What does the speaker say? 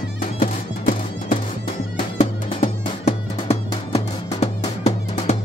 (no speech)